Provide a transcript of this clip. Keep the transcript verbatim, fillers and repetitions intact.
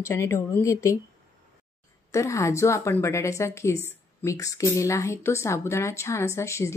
चमच्याने ढवळून घेते. तर हा जो आपण बटाट्याचा खीस मिक्स केलेला आहे तो साबुदाणा छान असा शिजला.